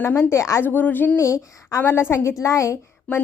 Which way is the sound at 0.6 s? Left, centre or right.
Left.